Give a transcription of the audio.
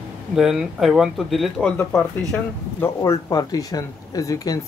Then I want to delete all the partition, the old partition. As you can